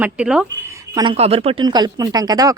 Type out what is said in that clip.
మట్టిలో మనం కొబ్బరి పొట్టును కలుపుకుంటాం కదా.